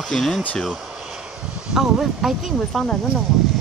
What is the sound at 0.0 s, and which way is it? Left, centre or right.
Speech, centre.